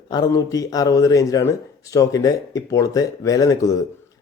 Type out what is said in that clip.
660 റേഞ്ചിലാണ് സ്റ്റോക്കിന്റെ ഇപ്പോഴത്തെ വില നിൽക്കുന്നത്.